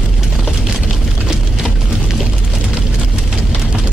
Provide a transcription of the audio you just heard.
(no speech)